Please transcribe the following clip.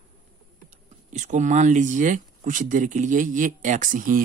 इसको मान लीजिए कुछ देर के लिए ये x ही।